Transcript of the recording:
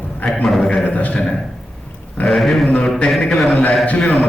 Act ಮಾಡಬೇಕಾಗತ್ತೆ ಅಷ್ಟೇ. ಹಾಗಾಗಿ ಒಂದು ಟೆಕ್ನಿಕಲ್ ಆಮೇಲೆ ಆ್ಯಕ್ಚುಲಿ ನಮ್ಮ.